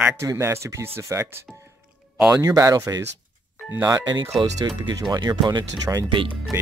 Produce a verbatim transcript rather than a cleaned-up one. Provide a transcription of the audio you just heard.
Activate Masterpiece effect on your battle phase, not any close to it because you want your opponent to try and bait, bait.